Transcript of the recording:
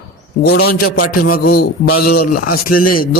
गोडाऊनच्या पाठीमागं बाजूला असलेले.